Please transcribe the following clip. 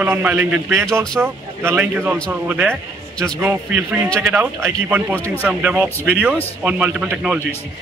On my LinkedIn page also. The link is also over there. Just go, feel free and check it out. I keep on posting some DevOps videos on multiple technologies.